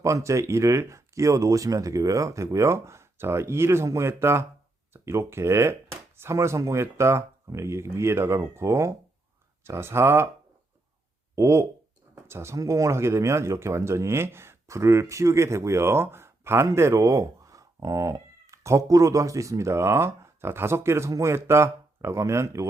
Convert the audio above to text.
번째 1을 끼워 놓으시면 되고요. 자, 2를 성공했다. 이렇게 3을 성공했다. 그럼 여기 위에다가 놓고, 자, 4, 5. 자, 성공을 하게 되면 이렇게 완전히 불을 피우게 되고요. 반대로 거꾸로도 할 수 있습니다. 자, 5개를 성공했다 라고 하면 요거.